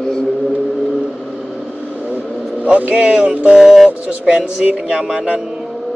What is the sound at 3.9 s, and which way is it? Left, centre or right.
Mantra, right.